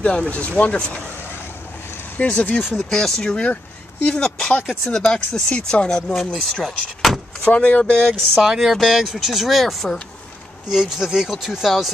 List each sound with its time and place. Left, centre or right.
0.3 s speech: left
2.1 s speech: left
2.7 s speech: centre
3.0 s speech: centre
7.5 s speech: left
8.4 s speech: centre